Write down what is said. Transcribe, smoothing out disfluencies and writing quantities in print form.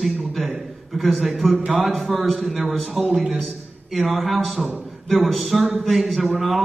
Single day because they put God first and there was holiness in our household. There were certain things that were not